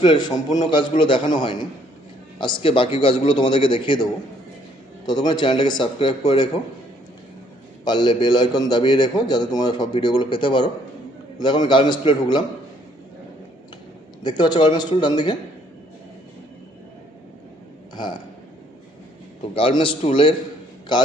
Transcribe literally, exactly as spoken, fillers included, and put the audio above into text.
সম্পূর্ণ কাজগুলো দেখানো হয়নি, আজকে বাকি কাজগুলো তোমাদেরকে দেখিয়ে দেবো। ততক্ষণ চ্যানেলটাকে সাবস্ক্রাইব করে রেখো, পারলে বেল আইকন দাবিয়ে রেখো, যাতে তোমরা সব ভিডিওগুলো পেতে পারো। দেখো আমি গার্মেন্টস টুলে ঢুকলাম, দেখতে পাচ্ছ গার্মেন্টস টুল ডান দিকে? হ্যাঁ, তো গার্মেন্টস টুলের কাজ।